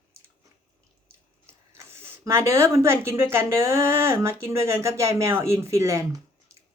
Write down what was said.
มาเด้อเพื่อนๆกินด้วยกันเด้อ มากินด้วยกันกับยายแมว in Finland.